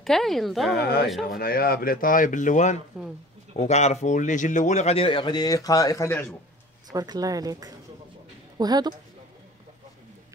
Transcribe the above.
كاين. كاين هنايا ب les tailles بالألوان، وكنعرفوا اللي يجي الأول غادي يخلي يعجبو. تبارك الله عليك. وهادو؟